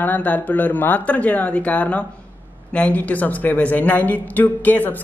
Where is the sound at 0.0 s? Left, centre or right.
Left.